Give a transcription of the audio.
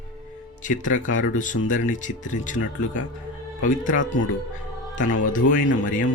చిత్రకారుడు సుందరిని చిత్రించినట్లుగా పవిత్రాత్ముడు తన వధువైన మరియమ్మ.